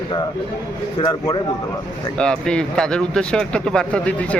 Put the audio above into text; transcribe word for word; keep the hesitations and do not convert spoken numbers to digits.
এটা ফেরার পরে বলতে পারবো। Thank you. আপনি তাদের উদ্দেশ্যে একটা তো বার্তা দিতে চাই।